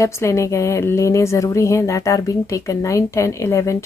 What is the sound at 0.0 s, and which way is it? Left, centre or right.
Speech, left.